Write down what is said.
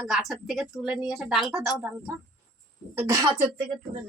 গাছের থেকে তুলে নিয়ে এসে ডালটা দাও, ডালটা গাছের থেকে তুলে।